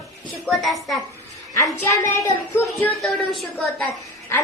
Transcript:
शिकवत असतात. आमच्या मॅडम खूप जीव तोडून शिकवतात.